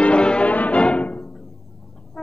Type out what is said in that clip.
(no speech)